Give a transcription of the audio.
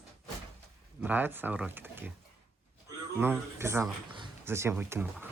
Нравятся уроки такие? Ну, пижама. Зачем выкинула?